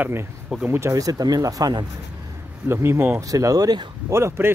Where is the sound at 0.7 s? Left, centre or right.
Right.